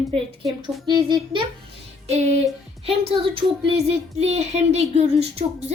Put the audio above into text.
Pratik hem çok lezzetli. Hem tadı çok lezzetli hem de görünüşü çok güzel.